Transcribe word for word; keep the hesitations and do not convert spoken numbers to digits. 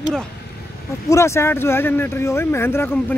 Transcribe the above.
पूरा। और पूरा सेट जो है जनरेटर ये भाई महिंद्रा कंपनी।